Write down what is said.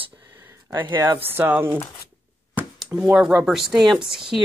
I have some more rubber stamps here.